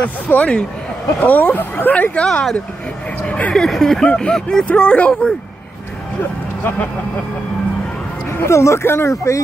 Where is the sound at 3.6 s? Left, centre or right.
Centre.